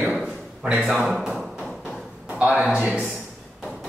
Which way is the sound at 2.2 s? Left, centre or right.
Right.